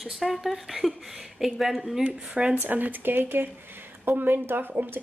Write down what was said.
Verder. Ik ben nu Friends aan het kijken om mijn dag om te